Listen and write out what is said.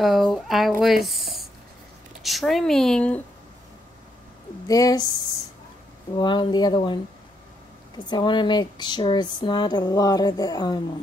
So I was trimming this one, the other one, because I want to make sure it's not a lot of the